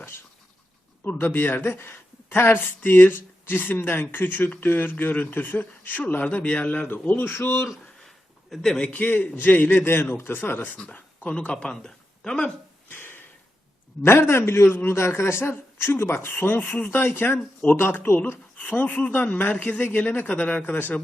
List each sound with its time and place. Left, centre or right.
1.0 s speech: left
8.0 s speech: centre
12.9 s a sound: left
14.0 s a man's voice: left